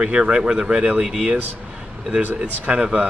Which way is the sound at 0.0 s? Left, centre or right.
Right.